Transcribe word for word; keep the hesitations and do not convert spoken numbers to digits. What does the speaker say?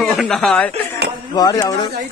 ना बाहर जाओ।